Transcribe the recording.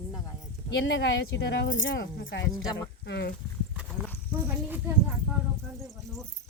எண்ணெய் காய வச்சுட்டு வரா கொஞ்சம் காய வச்சுட்டு பண்ணிக்கிட்டு அங்கே அக்காவோட உட்காந்து பண்ணுவோம்.